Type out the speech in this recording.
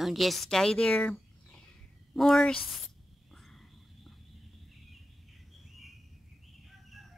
Just stay there, Morris.